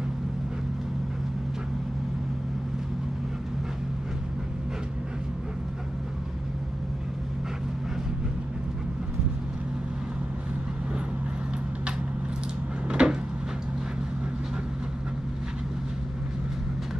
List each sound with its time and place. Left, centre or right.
12.8 s cupboard open or close: right